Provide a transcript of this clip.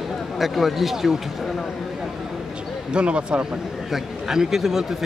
একেবারে লিস্টে উঠে যাবে। ধন্যবাদ স্যার আপনাকে। Thank you. আমি কিছু বলতে চাই।